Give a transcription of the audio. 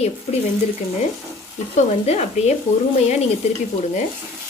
எப்படி வெந்திருக்குன்னு. இப்போ வந்து அப்படியே பொறுமையாக நீங்கள் திருப்பி போடுங்க.